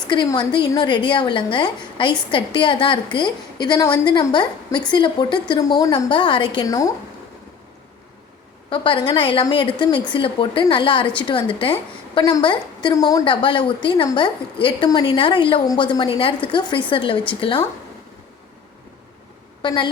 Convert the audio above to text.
Ice cream வந்து இன்னும் ready ஆகலைங்க, ice கட்டியாக தான் இருக்குது. இதை நான் வந்து நம்ம மிக்சியில் போட்டு திரும்பவும் நம்ம அரைக்கணும். இப்போ பாருங்கள், நான் எல்லாமே எடுத்து மிக்சியில் போட்டு நல்லா அரைச்சிட்டு வந்துட்டேன். இப்போ நம்ம திரும்பவும் டப்பாவில் ஊற்றி நம்ம 8 மணி நேரம் இல்லை 9 மணி நேரத்துக்கு ஃப்ரீசரில் வச்சுக்கலாம். இப்போ நல்லா